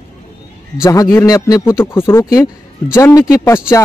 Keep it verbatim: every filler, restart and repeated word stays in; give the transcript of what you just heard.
जहांगीर ने अपने पुत्र खुसरो के जन्म के पश्चात।